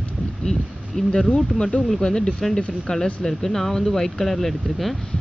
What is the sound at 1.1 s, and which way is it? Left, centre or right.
Speech, left.